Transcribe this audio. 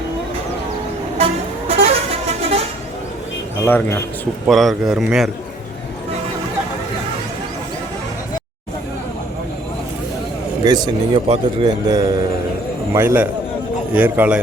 நல்லா இருக்குங்க, சூப்பராக இருக்குது, அருமையாக இருக்குது. கைஸ், நீங்கள் பார்த்துட்டு இருக்க இந்த மயிலை ஏற்காலை.